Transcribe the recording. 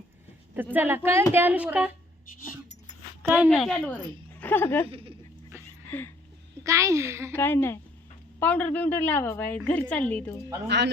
तर चला, काय म्हणते अनुष्का? काय नाही का ग? काय? काय नाही, पावडर बिवडर लावा बाई, घरी चालली तू.